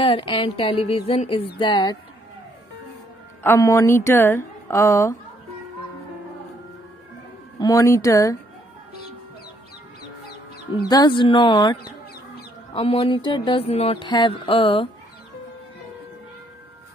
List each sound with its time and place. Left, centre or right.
0.0 s a sound: centre
1.6 s a woman's voice: centre
3.4 s a woman's voice: centre
7.5 s a woman's voice: centre
10.9 s a woman's voice: centre
12.7 s a sound: centre